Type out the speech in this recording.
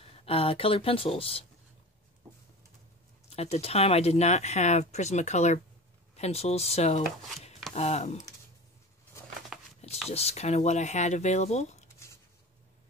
Colored pencils. At the time, I did not have Prismacolor pencils, so that's just kind of what I had available.